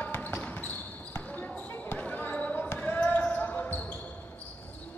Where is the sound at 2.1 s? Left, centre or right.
Left.